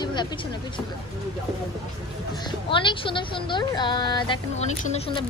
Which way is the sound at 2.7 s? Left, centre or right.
Centre.